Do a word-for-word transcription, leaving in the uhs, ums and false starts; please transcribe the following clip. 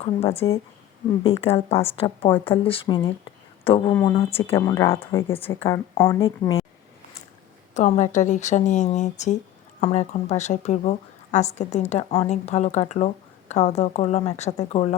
এখন বাজে বিকাল পাঁচটা পঁয়তাল্লিশ মিনিট, তবু মনে হচ্ছে কেমন রাত হয়ে গেছে, কারণ অনেক মেয়ে। তো আমরা একটা রিক্সা নিয়ে নিয়েছি, আমরা এখন বাসায় ফিরবো। আজকের দিনটা অনেক ভালো কাটলো, খাওয়া দাওয়া করলাম, একসাথে ঘুরলাম।